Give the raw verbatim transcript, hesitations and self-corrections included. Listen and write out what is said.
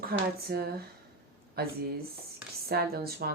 Kartı Aziz, kişisel danışman.